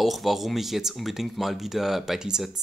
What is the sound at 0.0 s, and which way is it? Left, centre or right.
Speech, centre.